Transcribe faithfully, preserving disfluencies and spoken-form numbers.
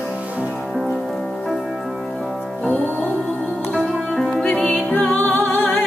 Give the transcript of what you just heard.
Oh, holy night.